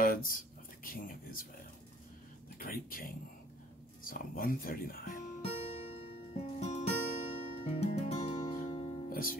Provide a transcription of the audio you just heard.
Words of the King of Israel, the great King, Psalm 139. Verse.